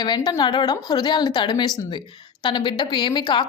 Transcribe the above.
వెంట నడవడం హృదయాల్ని తడిమేసింది. తన బిడ్డకు ఏమీ కాక.